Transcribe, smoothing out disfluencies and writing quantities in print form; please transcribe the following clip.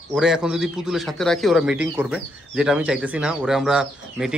ওরে এখন যদি পুতুলের সাথে রাখি ওরা মিটিং করবে, যেটা আমি চাইতেছি না। ওরে আমরা মিটিং।